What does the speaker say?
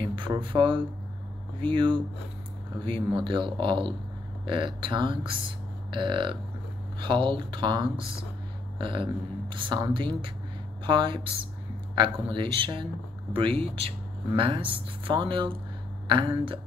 In profile view, we model all tanks, hull tanks, sounding pipes, accommodation, bridge, mast, funnel, and